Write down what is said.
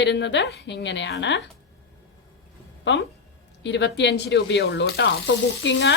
വരുന്നത് ഇങ്ങനെയാണ്. അപ്പം 25 രൂപയേ ഉള്ളൂ കേട്ടോ. അപ്പോൾ ബുക്കിംഗ്.